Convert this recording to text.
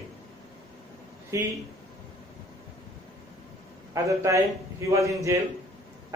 He, at the time he was in jail.